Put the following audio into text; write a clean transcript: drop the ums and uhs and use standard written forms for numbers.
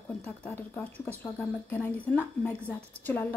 Contact አድርጋችሁ ከእሷ ጋር መገናኘትና መግዛት ትችላላችሁ።